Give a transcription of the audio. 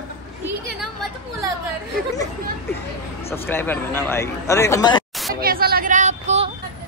ठीक है ना, मत बोला कर। सब्सक्राइब कर देना भाई। अरे कैसा लग रहा है आपको?